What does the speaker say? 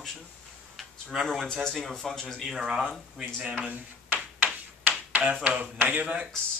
So remember, when testing if a function is even or odd, we examine f of negative x.